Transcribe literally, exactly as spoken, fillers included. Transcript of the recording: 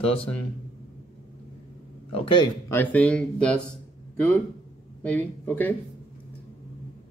Doesn't. Okay, I think that's good, maybe, okay.